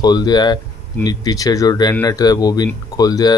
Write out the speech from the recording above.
खोल दिया है, पीछे जो डेनट है वो भी खोल दिया है।